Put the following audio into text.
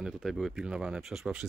Tutaj były pilnowane, przeszła wszystkie.